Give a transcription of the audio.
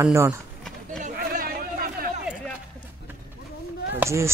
Unknown. Rajesh.